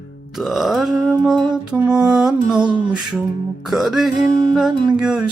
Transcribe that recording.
Darma duman olmuşum kadehinden.